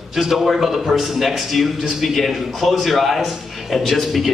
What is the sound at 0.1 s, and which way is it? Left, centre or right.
A man's voice, centre.